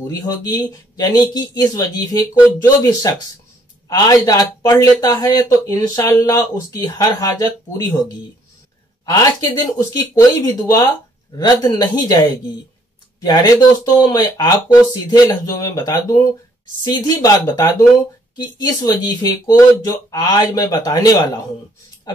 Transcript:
पूरी होगी। यानी कि इस वजीफे को जो भी शख्स आज रात पढ़ लेता है तो इंशाअल्लाह उसकी हर हाजत पूरी होगी। आज के दिन उसकी कोई भी दुआ रद्द नहीं जाएगी। प्यारे दोस्तों, मैं आपको सीधे लफ्जों में बता दूं, सीधी बात बता दूं कि इस वजीफे को जो आज मैं बताने वाला हूं,